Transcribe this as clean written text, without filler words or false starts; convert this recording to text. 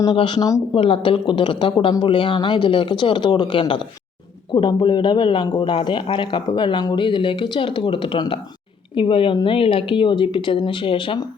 3 കഷ്ണം വെള്ളത്തിൽ കുതിർത്ത കുടംപുളിയാണ് ഇതിലേക്ക് ചേർത്ത് കൊടുക്കേണ്ടത്. കുടംപുളിയുടെ വെള്ളം കൂടാതെ അര കപ്പ് വെള്ളം കൂടി ഇതിലേക്ക് ചേർത്ത് കൊടുത്തിട്ടുണ്ട്. ഇവയൊന്ന് ഇളക്കി യോജിപ്പിച്ചതിന് ശേഷം.